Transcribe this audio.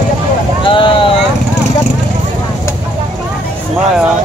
Smile.